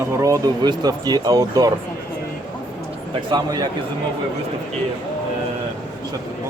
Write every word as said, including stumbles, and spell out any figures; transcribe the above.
Нагороду виставки Outdoor. Так само, як і зимової виставки, е, що тут.